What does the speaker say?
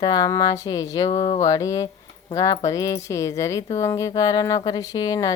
आम्हाशी जेवू वाढी गा परियेशी. जरी तू अंगीकार न करशी न.